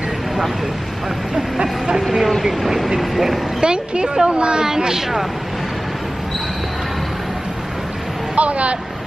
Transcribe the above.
Thank you so much. Oh my god.